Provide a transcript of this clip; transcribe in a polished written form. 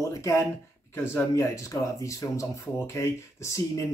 Again, because yeah, you just got to have these films on 4K. The scene in